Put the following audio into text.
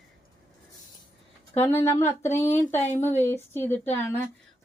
കാരണം നമ്മൾ അത്രയും ടൈം വേസ്റ്റ് ചെയ്തിട്ടാണ്.